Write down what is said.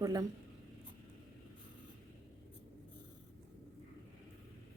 করলাম।